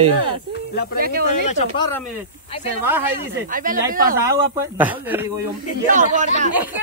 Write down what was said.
La pregunta de la chaparra, mire, se baja y dice, ¿y ahí pasa agua, pues? No, le digo yo, No, gorda.